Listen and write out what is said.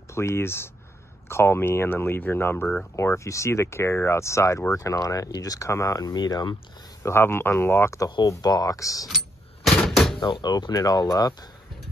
Please call me and then leave your number. Or if you see the carrier outside working on it, you just come out and meet them. You'll have them unlock the whole box. They'll open it all up.